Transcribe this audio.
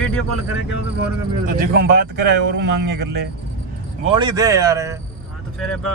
Video call करे के तो फोन कर तो जिको बात करे और मांगे कर ले, गोली दे यार। हाँ तो फिर।